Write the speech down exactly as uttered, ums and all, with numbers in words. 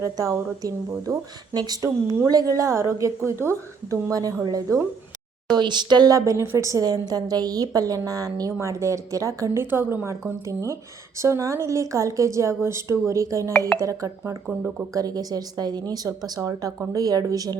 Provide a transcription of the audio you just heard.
ಇರುತ್ತೆ ಅವರು ತಿನ್ಬೋದು. ನೆಕ್ಸ್ಟು ಮೂಳೆಗಳ ಆರೋಗ್ಯಕ್ಕೂ ಇದು ತುಂಬಾ ಒಳ್ಳೆಯದು. ಸೊ ಇಷ್ಟೆಲ್ಲ ಬೆನಿಫಿಟ್ಸ್ ಇದೆ ಅಂತಂದರೆ ಈ ಪಲ್ಯನ ನೀವು ಮಾಡದೇ ಇರ್ತೀರಾ, ಖಂಡಿತವಾಗ್ಲೂ ಮಾಡ್ಕೊತೀನಿ. ಸೊ ನಾನಿಲ್ಲಿ ಕಾಲು ಕೆ ಜಿ ಆಗುವಷ್ಟು ಗೋರಿಕಾಯಿನ ಈ ಥರ ಕಟ್ ಮಾಡಿಕೊಂಡು ಕುಕ್ಕರಿಗೆ ಸೇರಿಸ್ತಾ ಇದ್ದೀನಿ. ಸ್ವಲ್ಪ ಸಾಲ್ಟ್ ಹಾಕ್ಕೊಂಡು ಎರಡು ವಿಷಲ್.